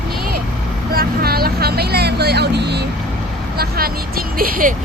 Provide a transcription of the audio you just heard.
พี่ราคาไม่แรงเลยเอาดี ราคานี้จริงดิ